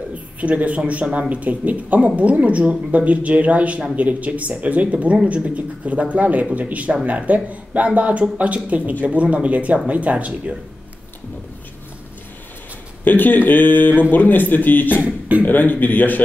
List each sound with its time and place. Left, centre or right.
0.1 s a man's voice: right
13.0 s speech: left
15.0 s a man's voice: right
15.4 s speech: left